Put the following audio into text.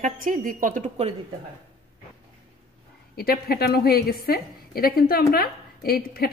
দেখাচ্ছি কতটুকু করে দিতে হয়। এটা ফেটানো হয়ে গেছে। এটা কিন্তু আমরা এই ফেটানো।